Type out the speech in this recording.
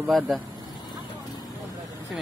Bada.